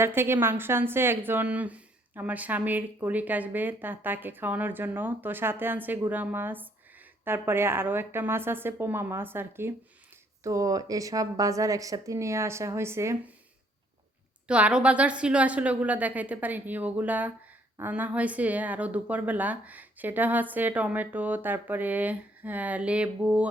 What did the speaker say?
থেকে মাংস আনছে একজন, আমার স্বামীর কলিগ আসবে, তাকে খাওয়ানোর জন্য। তো সাথে আনছে গুঁড়া মাছ, তারপরে আরও একটা মাছ আছে পোমা মাছ আর কি। তো এসব বাজার একসাথে নিয়ে আসা হয়েছে। তো আরও বাজার ছিল, আসলে ওগুলা দেখাইতে পারিনি, ওগুলা আনা হয়েছে আরও দুপুরবেলা। সেটা হচ্ছে টমেটো, তারপরে লেবু।